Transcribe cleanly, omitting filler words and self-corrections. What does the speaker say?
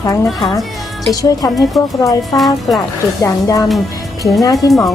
ครั้งนะคะ จะช่วยทำให้พวกรอยฝ้ากระจุดด่างดำผิวหน้าที่หมอง